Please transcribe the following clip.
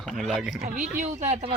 હું લાગે. વિડીયો ઉતાર તમારે.